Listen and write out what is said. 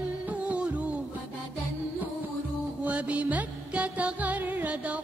النور وبدا النور وبمكة غرد.